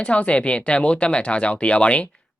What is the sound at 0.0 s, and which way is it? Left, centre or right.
Speech, left.